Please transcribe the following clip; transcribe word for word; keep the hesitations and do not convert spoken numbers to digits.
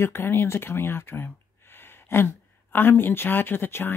Ukrainians are coming after him. And I'm in charge of the Chinese.